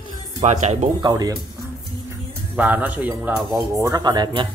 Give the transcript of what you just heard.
Và chạy 4 cầu điện. Và nó sử dụng là vỏ gỗ rất là đẹp nha.